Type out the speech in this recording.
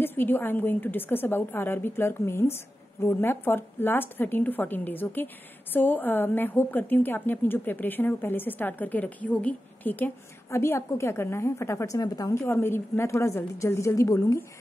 This video I am going to discuss about RRB clerk mains roadmap for last 13 to 14 days. Okay, so मैं hope करती हूँ कि आपने अपनी जो प्रिपरेशन है वो पहले से स्टार्ट करके रखी होगी। ठीक है, अभी आपको क्या करना है फटाफट से मैं बताऊंगी और मैं थोड़ा जल्दी जल्दी जल्दी बोलूंगी।